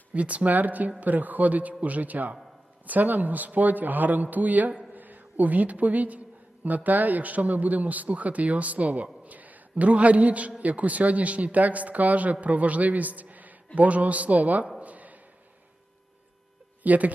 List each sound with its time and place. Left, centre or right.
0.1 s a man's voice: right
14.8 s a sound: right
16.8 s speech: right